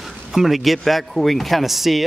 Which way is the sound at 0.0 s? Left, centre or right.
Centre.